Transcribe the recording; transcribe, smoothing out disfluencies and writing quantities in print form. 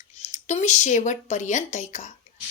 तुम्ही शेवटपर्यंत ऐका.